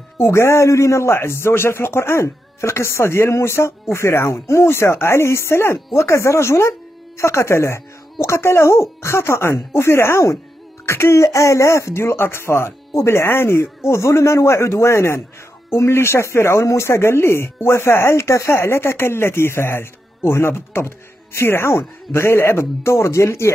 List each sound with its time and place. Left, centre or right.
0.2 s speech: left
11.2 s speech: left